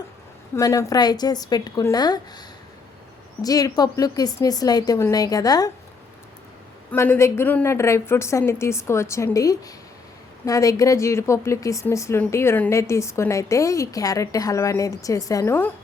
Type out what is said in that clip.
మనం ఫ్రై చేసి పెట్టుకున్న జీడిపప్పులు కిస్మిస్లు అయితే ఉన్నాయి కదా, మన దగ్గర ఉన్న డ్రై ఫ్రూట్స్ అన్నీ తీసుకోవచ్చండి. నా దగ్గర జీడిపప్పులు కిస్మిస్లు ఉంటే ఇవి రెండే తీసుకొని అయితే ఈ క్యారెట్ హల్వా అనేది చేశాను.